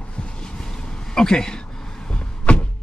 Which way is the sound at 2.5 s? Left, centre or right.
Left.